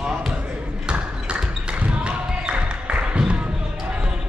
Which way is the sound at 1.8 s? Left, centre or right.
Right.